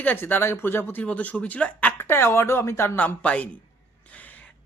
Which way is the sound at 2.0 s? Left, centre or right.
Left.